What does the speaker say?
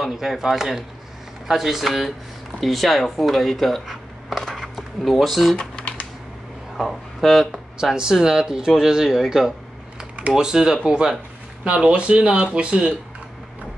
你可以发现，它其实底下有附了一个螺丝。好，这展示呢，底座就是有一个螺丝的部分。那螺丝呢，不是。